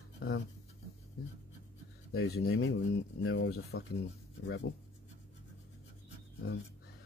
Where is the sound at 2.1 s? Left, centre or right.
Left.